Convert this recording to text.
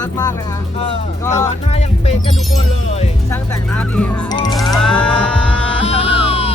มากๆเลยฮะ เออแต่ว่าหน้ายังเป๊ะกันทุกคนเลย ช่างแต่งหน้าดีฮะ